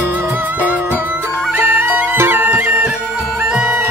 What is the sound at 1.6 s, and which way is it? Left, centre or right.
Music, right.